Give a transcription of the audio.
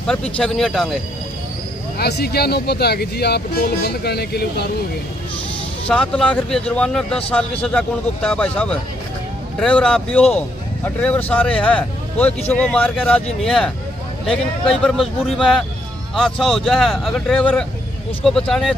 पर पीछे भी नहीं हटाएंगे। ऐसी क्या नौबत है कि जी आप टोल बंद करने के लिए उतारू हो गए? 7 लाख रुपये जुर्माना और 10 साल की सजा कौन भुगता है भाई साहब? ड्राइवर आप भी हो और ड्राइवर सारे हैं, कोई किसी को मार के राजी नहीं है, लेकिन कई बार मजबूरी में हादसा हो जाए, अगर ड्राइवर उसको बचाने।